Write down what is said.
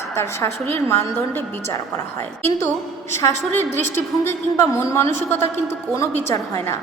তার শাশুড়ির মানদণ্ডে বিচার করা হয়, কিন্তু শাশুড়ির দৃষ্টিভঙ্গি কিংবা মন মানসিকতার কিন্তু কোনো বিচার হয় না।